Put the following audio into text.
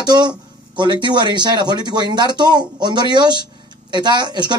Kolektiboaren izaera politikoa indartu, ondorioz, eta Euskal.